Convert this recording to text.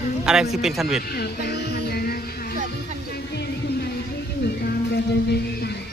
อะไรคือเป็นคันเบ็ด แถวแปรงฟันแล้วนะคะ นักเรียนคนใดที่อยู่ตามบริเวณต่าง